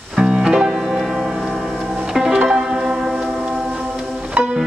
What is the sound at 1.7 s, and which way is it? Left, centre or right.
Pizzicato, centre.